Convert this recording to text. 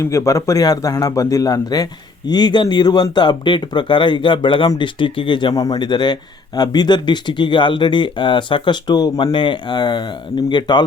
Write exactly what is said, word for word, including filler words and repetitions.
ನಿಮಗೆ ಬರ ಪರಿಹಾರದ ಹಣ ಬಂದಿಲ್ಲ ಅಂದರೆ ಈಗ ಇರುವಂಥ ಅಪ್ಡೇಟ್ ಪ್ರಕಾರ ಈಗ ಬೆಳಗಾಂ ಡಿಸ್ಟಿಕ್ಕಿಗೆ ಜಮಾ ಮಾಡಿದ್ದಾರೆ. ಆ, ಬೀದರ್ ಡಿಸ್ಟಿಕ್ಕಿಗೆ ಆಲ್ರೆಡಿ ಸಾಕಷ್ಟು ಮೊನ್ನೆ ನಿಮಗೆ ಟಾಲ್.